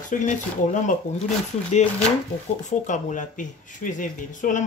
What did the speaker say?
Soki neti olamba pondu ne mosusu debu, faut kabola mpe chou eza ebele. Soki olamba.